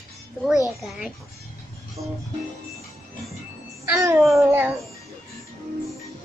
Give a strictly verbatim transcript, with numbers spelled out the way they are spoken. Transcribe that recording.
Tunggu ya guys. Um,